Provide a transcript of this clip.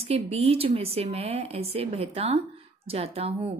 के बीच में से मैं ऐसे बहता जाता हूँ।